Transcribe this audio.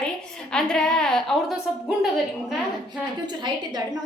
ಅಂದ್ರ ಅವ್ರದ್ದು ಸ್ವಲ್ಪ ಗುಂಡ್ ಅದ ರೀ ಮುಖ. ಆಕಿ ಒಂಚೂರು ಹೈಟ್ ಇದ್ದಾಳೆ. ನಾವು.